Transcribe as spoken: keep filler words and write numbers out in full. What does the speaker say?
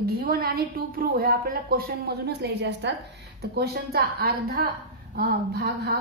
Given आणि to prove हे आपल्याला क्वेश्चन मधूनच लिहायचे असतात. तर क्वेश्चनचा अर्धा भाग हा.